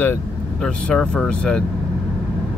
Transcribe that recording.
There's surfers that.